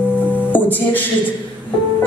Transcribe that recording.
Утешит.